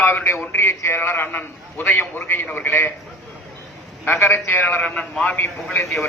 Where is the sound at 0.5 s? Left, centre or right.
Left.